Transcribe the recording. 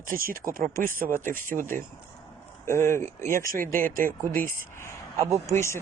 Це чітко прописувати всюди. Якщо йдете кудись або пишете.